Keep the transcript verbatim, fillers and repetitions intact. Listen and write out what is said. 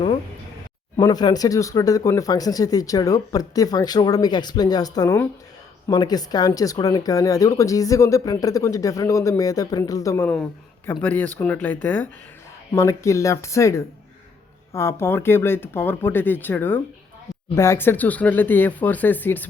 మన front side చూసుకున్నట్టయితే కొన్ని ఫంక్షన్స్ అయితే ఇచ్చాడు. ప్రతి ఫంక్షన్ కూడా మీకు ఎక్స్ప్లెయిన్ చేస్తాను. మనకి స్కాన్ చేసుకోవడానికి కానీ అది కూడా కొంచెం ఈజీగా ఉంది. ప్రింటర్ అయితే కొంచెం డిఫరెంట్గా ఉంది మిగతా ప్రింటర్లతో మనం కంపేర్ చేసుకున్నట్లయితే. మనకి లెఫ్ట్ సైడ్ ఆ పవర్ కేబుల్ అయితే, పవర్ పోర్ట్ అయితే ఇచ్చాడు. బ్యాక్ సైడ్ చూసుకున్నట్లయితే ఏ four size sheets.